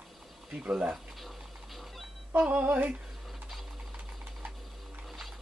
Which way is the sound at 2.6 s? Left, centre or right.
Right.